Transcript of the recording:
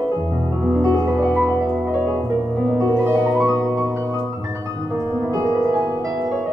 (no speech)